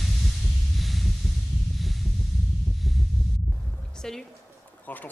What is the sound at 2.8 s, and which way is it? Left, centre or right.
Heart sounds, centre.